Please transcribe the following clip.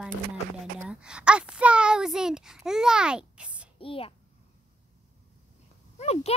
1,000 likes. Yeah. Oh my